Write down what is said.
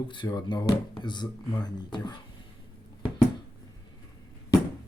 Індукцію одного з магнітів.